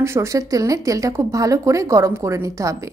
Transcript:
সর্ষের তেল নিয়ে তেলটা খুব ভালো করে গরম করে নিতে হবে।